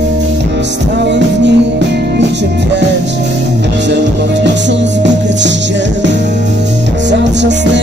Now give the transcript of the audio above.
Stałem w niej niczym pies, w zębach niosąc bukiet ścien. Zatrzasnęli.